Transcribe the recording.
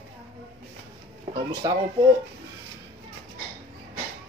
Kumusta ko pu?